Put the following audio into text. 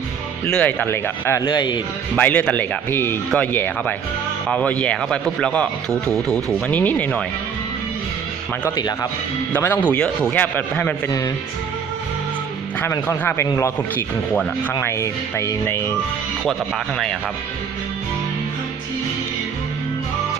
เลื่อยตัดเหล็กอะเลื่อยใบเลื่อยตัดเหล็กอะพี่ก็แหย่เข้าไปพอแหย่เข้าไปปุ๊บเราก็ถูถูถูถูมันนิดๆหน่อยๆมันก็ติดแล้วครับเราไม่ต้องถูเยอะถูแค่ให้มันค่อนข้างเป็นรอยขูดขีดข่วนๆอะข้างในขั้ว spark ข้างในอะครับ